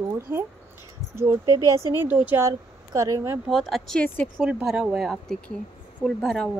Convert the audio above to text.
जोड़ है, जोड़ पे भी ऐसे नहीं दो चार करे हुए हैं, बहुत अच्छे से फुल भरा हुआ है। आप देखिए फुल भरा हुआ।